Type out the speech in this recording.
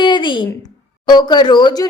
ఒకరోజు.